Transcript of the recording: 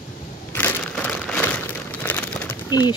И